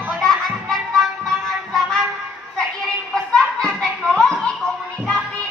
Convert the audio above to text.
Godaan dan tantangan zaman seiring pesatnya teknologi komunikasi.